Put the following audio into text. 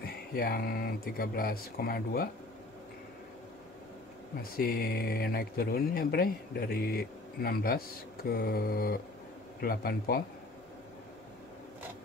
Yang 13,2 masih naik turun ya bre, dari 16 ke 8 volt.